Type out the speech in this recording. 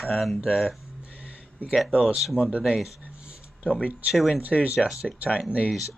And you get those from underneath. Don't be too enthusiastic tightening these.